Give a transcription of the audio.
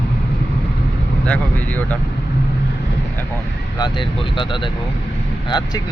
দেখো ভিডিওটা, এখন রাতের কলকাতা দেখো, রাত ঠিক।